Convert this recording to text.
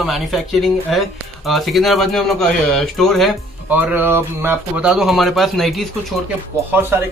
Manufacturing है, सिकंदराबाद में हम लोग का स्टोर है। और मैं आपको बता दूं, हमारे पास नाइटीज को छोड़ के बहुत सारे।